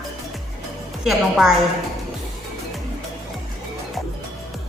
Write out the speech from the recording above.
เสียบลงไป